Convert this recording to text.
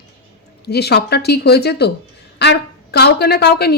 যে সবটা ঠিক হয়েছে তো। আর কাউকে না কাউকে।